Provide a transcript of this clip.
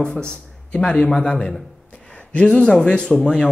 Cleófas e Maria Madalena. Jesus, ao ver sua mãe ao